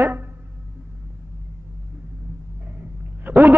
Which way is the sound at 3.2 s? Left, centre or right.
Right.